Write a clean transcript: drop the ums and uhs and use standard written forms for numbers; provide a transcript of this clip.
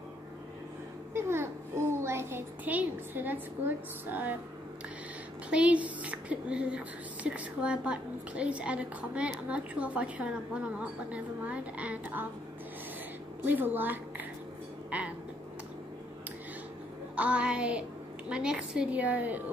I think we're all 18 teams, so that's good. So please click the subscribe button, please add a comment. I'm not sure if I turn them on or not, but never mind. And leave a like, and my next video.